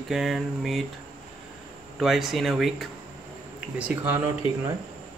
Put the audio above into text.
Chicken meat twice in a week, বেশি খাওয়ানো ঠিক নয়।